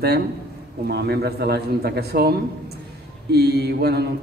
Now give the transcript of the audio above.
Com a membres de la Junta que som, i bueno,